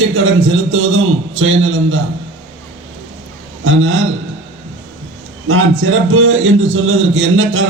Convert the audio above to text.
கடன் செலுத்துவதும் சுயநலம்தான். ஆனால் நான் சிறப்பு என்று சொல்வதற்கு என்ன காரணம்?